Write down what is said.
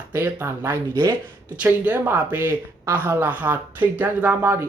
အသည်းအသန်လိုက်နေတယ်။တစ်ချိန်တည်းမှာပဲအာဟာလာဟာထိပ်တန်းကစားသမားတွေ